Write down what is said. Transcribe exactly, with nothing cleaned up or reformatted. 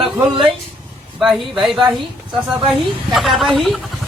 খুললেই বাহি ভাই বাহি, চাচা বাহি, কাকা বাহি।